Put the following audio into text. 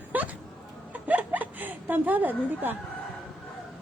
ทำท่าแบบนี้ดีกว่า